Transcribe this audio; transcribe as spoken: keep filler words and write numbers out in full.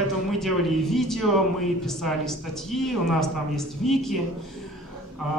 Поэтому мы делали и видео, мы писали статьи, у нас там есть вики.